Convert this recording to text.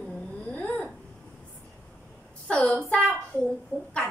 เสริมสร้างภูมิคุ้มกัน